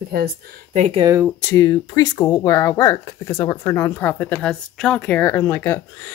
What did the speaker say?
because they go to preschool where I work, because I work for a nonprofit that has childcare and like a